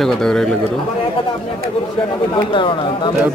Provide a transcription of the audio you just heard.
কত করে এগুলো গরু?